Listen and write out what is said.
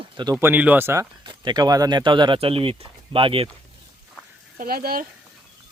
तर तो पण इलो असा, त्याका माझा नेताव जरा चलवीत बागेत. चला तर.